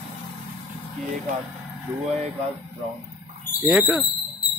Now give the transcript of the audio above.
इसकी एक आँख ब्लू है, एक आँख ब्राउन। एक?